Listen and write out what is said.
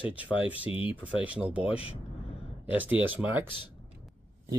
H5CE Professional Bosch SDS Max.